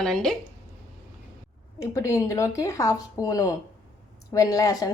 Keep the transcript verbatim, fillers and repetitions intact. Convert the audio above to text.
అండి. ఇప్పుడు ఇందులోకి half spoon vanilla essence.